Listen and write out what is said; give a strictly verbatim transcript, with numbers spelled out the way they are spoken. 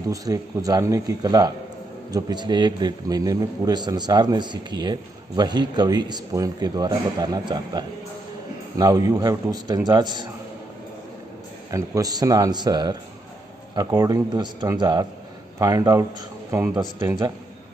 दूसरे को जानने की कला जो पिछले एक डेढ़ महीने में पूरे संसार ने सीखी है, वही कवि इस पोएम के द्वारा बताना चाहता है। Now you have two stanzas and question answer according the stanza. Find out from the stanza.